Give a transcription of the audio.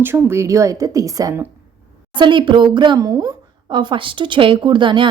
కొంచెం వీడియో అయితే తీశాను. అసలు ఈ ప్రోగ్రాము ఫస్ట్ చేయకూడదని.